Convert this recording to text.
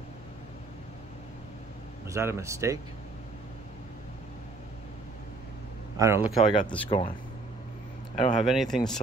Was that a mistake? I don't know, look how I got this going. I don't have anything.